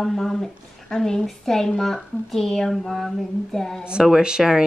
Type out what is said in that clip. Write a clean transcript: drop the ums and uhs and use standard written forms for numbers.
Mom, I mean, say mom, dear mom and dad. So we're sharing.